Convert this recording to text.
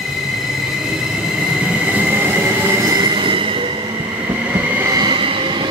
(no speech)